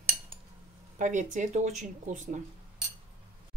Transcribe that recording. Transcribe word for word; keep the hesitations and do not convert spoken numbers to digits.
Поверьте, это очень вкусно.